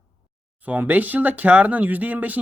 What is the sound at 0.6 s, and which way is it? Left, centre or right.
Speech, right.